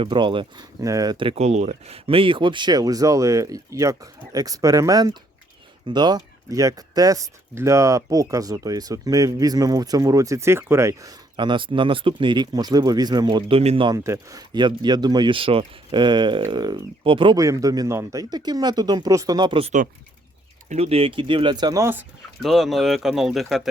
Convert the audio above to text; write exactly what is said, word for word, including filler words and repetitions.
Брали е, триколори. Ми їх взагалі взяли як експеримент, да, як тест для показу. Тобто, от ми візьмемо в цьому році цих курей, а на, на наступний рік, можливо, візьмемо домінанти. Я, я думаю, що е, попробуємо домінанта. І таким методом просто-напросто люди, які дивляться нас, да, на канал Д Х Т.